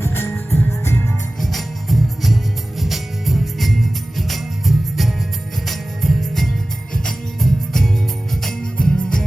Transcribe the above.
(no speech)